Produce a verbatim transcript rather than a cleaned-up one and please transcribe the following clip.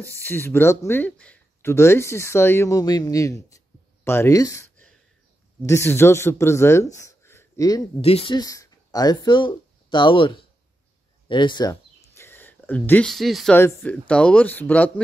С брат ми, today is I am in Paris. This is Joshua Presents and this is Eiffel Tower. Е сега. This is Eiffel Towers, брат ми.